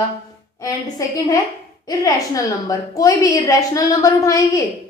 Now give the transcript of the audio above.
And second है irrational number. कोई भी इरेशनल नंबर उठाएंगे।